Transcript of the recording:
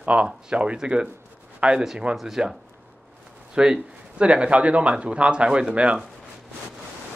啊，小于这个 i 的情况之下，所以这两个条件都满足，它才会怎么样？